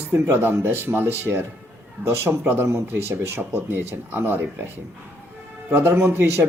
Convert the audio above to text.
মুসলিম প্রধান দেশ মালয়েশিয়ার দশম প্রধানমন্ত্রী হিসেবে শপথ নিয়েছেন আনোয়ার ইব্রাহিম। প্রধানমন্ত্রী হিসেবে।